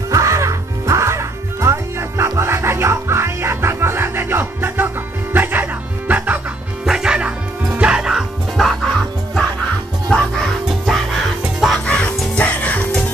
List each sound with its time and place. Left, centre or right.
0.1 s music: right
6.9 s bow-wow: centre
10.0 s music: centre
11.8 s music: centre